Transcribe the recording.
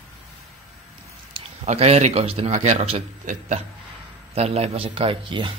Aika erikoisesti nämä kerrokset, että tällä ei pääse kaikki. Ja